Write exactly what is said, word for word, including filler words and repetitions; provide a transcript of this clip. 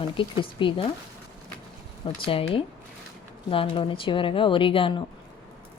మనకి క్రిస్పీగా వచ్చాయి. దానిలోని చివరగా ఒరిగానో.